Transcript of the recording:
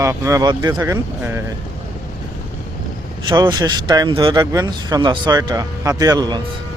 আপনারা বাদ দিয়ে থাকেন। সর্বশেষ টাইম ধরে রাখবেন সন্ধ্যা 6টা, হাতিয়ার লঞ্চ।